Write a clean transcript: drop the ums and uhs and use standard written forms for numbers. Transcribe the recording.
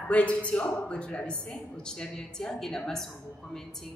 Bwe tutyo bwe tulabise, okirabye otya? Genda maaso ng'ocommentinga.